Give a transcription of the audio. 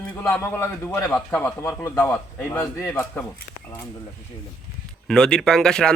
তুমি গুলো আমাকে লাগে দুবারে ভাত খাবা, তোমার কোনো দাওয়াত, এই মাছ দিয়ে ভাত খাবো। আলহামদুলিল্লাহ, খুশি হইলাম। নদীর পাঙ্গাস।